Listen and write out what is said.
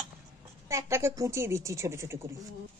একটাকে কুচিয়ে দিচ্ছি ছোট ছোট করে।